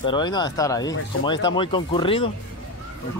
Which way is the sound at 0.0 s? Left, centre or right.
Centre.